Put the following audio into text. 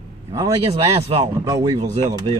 Why don't they get some asphalt in Bo Weevilzilla?